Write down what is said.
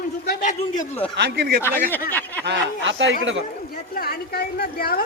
सुद्धा मॅचून घेतलं. आणखीन घेतलं का? हा, आता इकडे बघ. घेतलं आणि काही ना द्यावं.